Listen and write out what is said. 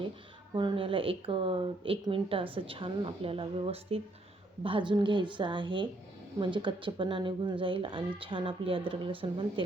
म्हणून याला एक मिनटं असं छान आपल्याला व्यवस्थित भाजून घ्यायचं आहे, म्हणजे कच्चेपणा निघून जाईल आणि छान आपली अद्रक लसूण पण.